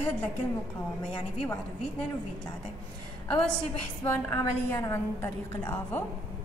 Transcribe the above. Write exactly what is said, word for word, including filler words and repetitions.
لكل مقاومة، يعني في واحد و في اثنين و في ثلاثة. أول شيء بحسبهم عمليا عن طريق الآفو.